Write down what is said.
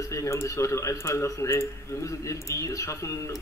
Deswegen haben sich Leute einfallen lassen, hey, wir müssen irgendwie es schaffen,